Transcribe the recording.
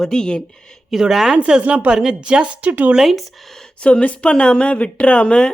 ஏன்? இதோட ஆன்சர்ஸ்லாம் பாருங்கள், just 2 lines. So miss பண்ணாமல் விட்டுறாமல்.